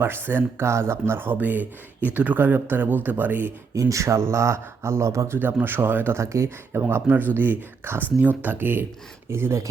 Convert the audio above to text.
কাজ আপনার হবে, এতটুকু আমি আপনারা বলতে পারি ইনশাআল্লাহ। আল্লাহ পাক যদি আপনার সহায়তা থাকে এবং আপনার যদি খাস নিয়ত থাকে। এই যে দেখেন।